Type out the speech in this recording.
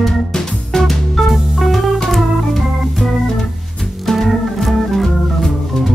(no speech)